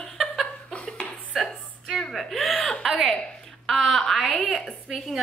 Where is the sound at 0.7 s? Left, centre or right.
Left.